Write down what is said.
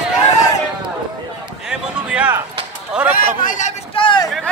जय बोलू भैया। और प्रभु।